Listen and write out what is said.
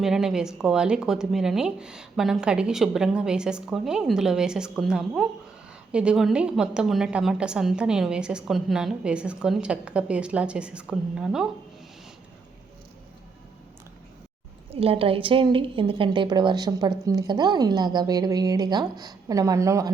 కొత్తిమీరని వేసుకోవాలి. కొత్తిమీరని మనం కడిగి శుభ్రంగా వేసేసుకొని ఇందులో వేసేసుకుందాము. ఇదిగోండి, మొత్తం ఉన్న టమాటాస్ అంతా నేను వేసేసుకుంటున్నాను. వేసేసుకొని చక్కగా పేస్ట్లా చేసేసుకుంటున్నాను. ఇలా ట్రై చేయండి, ఎందుకంటే ఇప్పుడు వర్షం పడుతుంది కదా, ఇలాగా వేడి వేడిగా మనం అన్నం.